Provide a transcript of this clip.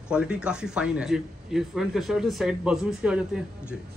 Quality काफी fine है जी। ये फ्रंट का शर्ट है, साइड बाजू इसके आ जाते हैं जी।